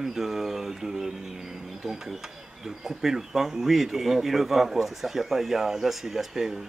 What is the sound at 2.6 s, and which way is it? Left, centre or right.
Speech, centre.